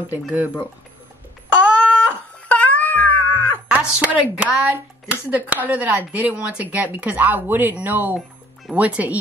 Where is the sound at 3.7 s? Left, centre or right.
Right.